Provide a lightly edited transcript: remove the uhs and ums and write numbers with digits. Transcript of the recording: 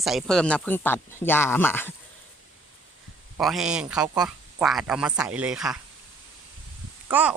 ใส่เพิ่มนะเพิ่งตัดหญ้ามา พอแห้งเขาก็กวาดเอามาใส่เลยค่ะ ก็